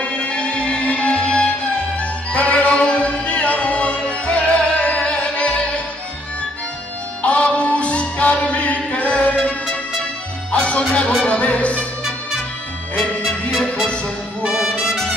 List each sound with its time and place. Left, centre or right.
0.0 s music: left
7.2 s music: left
14.6 s brass instrument: centre